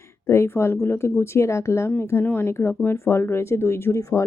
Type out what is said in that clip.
তো এই ফলগুলোকে গুছিয়ে রাখলাম। এখানেও অনেক রকমের ফল রয়েছে, দুই ঝুড়ি ফল।